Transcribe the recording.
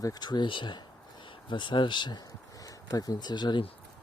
Człowiek czuje się weselszy. Tak więc jeżeli